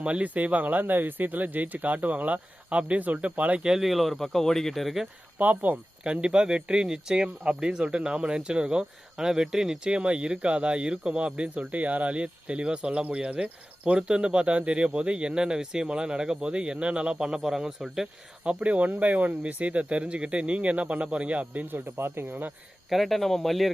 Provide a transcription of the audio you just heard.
மல்லி செய்வாங்களா, இந்த விஷயத்தில் ஜெயிச்சு காட்டுவாங்களா அப்படின்னு சொல்லிட்டு பல கேள்விகள் ஒரு பக்கம் ஓடிக்கிட்டு இருக்கு. பார்ப்போம், கண்டிப்பாக வெற்றி நிச்சயம் அப்படின்னு சொல்லிட்டு நாம் நினச்சின்னு இருக்கோம். ஆனால் வெற்றி நிச்சயமாக இருக்காதா இருக்குமா அப்படின்னு சொல்லிட்டு யாராலையும் தெளிவாக சொல்ல முடியாது. பொறுத்து வந்து பார்த்தா தான் தெரிய போகுது என்னென்ன விஷயமெல்லாம் நடக்க போகுது, என்னென்னலாம் பண்ண போகிறாங்கன்னு சொல்லிட்டு. அப்படியே one by one விஷயத்தை தெரிஞ்சுக்கிட்டு நீங்கள் என்ன பண்ண போகிறீங்க அப்படின்னு சொல்லிட்டு பார்த்தீங்கன்னா, கரெக்டாக நம்ம மல்லி.